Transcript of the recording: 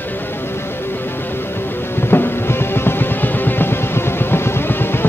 (no speech)